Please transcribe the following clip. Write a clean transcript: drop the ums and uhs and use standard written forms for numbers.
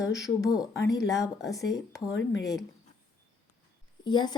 शुभ आणि लाभ असे फळ मिळेल. या.